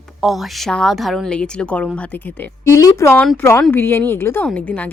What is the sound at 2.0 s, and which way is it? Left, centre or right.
Speech, left.